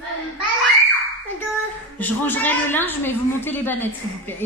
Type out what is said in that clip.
Je rangerai le linge, mais vous montez les bannettes, s'il vous plaît.